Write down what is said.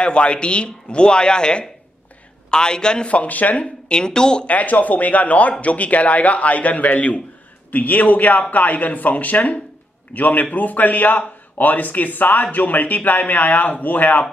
है yt, वो आया है eigen function into h of omega naught, जो कि कहलाएगा आइगन वैल्यू। तो ये हो गया आपका आइगन फंक्शन जो हमने प्रूफ कर लिया, और इसके साथ जो मल्टीप्लाई में आया वो है आपका।